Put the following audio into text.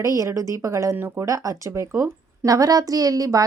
ಎರಡು ದೀಪಗಳನ್ನು ಕೂಡ ಹಚ್ಚಬೇಕು. ನವರಾತ್ರಿಯಲ್ಲಿ.